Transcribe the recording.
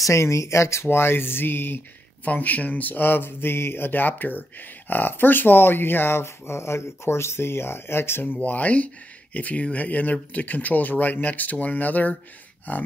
Saying the XYZ functions of the adapter. First of all, you have, of course, the X and Y. And the controls are right next to one another.